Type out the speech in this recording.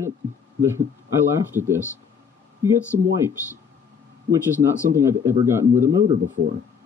I laughed at this. You get some wipes, which is not something I've ever gotten with a motor before.